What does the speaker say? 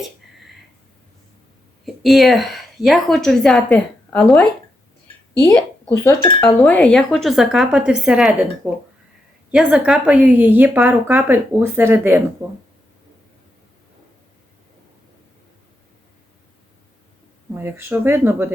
І я хочу взяти алой, і кусочок алоя я хочу закапати всерединку. Я закапаю її пару капель у серединку. О, якщо видно буде.